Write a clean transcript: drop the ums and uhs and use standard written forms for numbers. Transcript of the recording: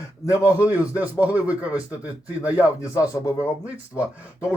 Не змогли використати ці наявні засоби виробництва, тому.